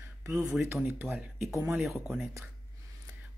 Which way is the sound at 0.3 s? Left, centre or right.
Centre.